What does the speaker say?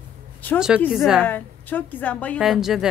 Çok Çok güzel. Çok güzel. Bayıldım. Bence de.